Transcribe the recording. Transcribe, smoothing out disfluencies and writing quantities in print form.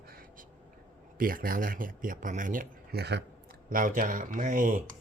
เปียกแล้วนะเนี่ยเปียกประมาณนี้นะครับ เราจะไม่